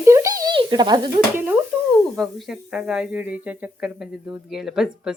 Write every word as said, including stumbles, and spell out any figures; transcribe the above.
इकडं माझं दूध गेलं हो. तू बघू शकता काय, व्हिडिओच्या चक्करमध्ये दूध गेलं. बस बस.